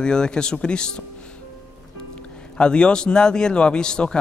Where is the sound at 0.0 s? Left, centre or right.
Centre.